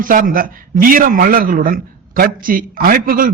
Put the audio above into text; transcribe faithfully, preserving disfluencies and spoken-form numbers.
சார்ந்த வீர மல்லர்களுடன் கட்சி அமைப்புகள்.